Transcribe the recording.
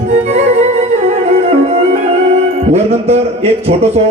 वर नंतर एक छोटोसो।